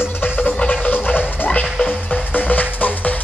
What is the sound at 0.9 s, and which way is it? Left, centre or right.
Music, left.